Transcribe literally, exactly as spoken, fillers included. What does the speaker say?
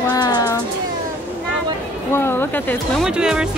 Wow. Whoa, look at this. When would you ever see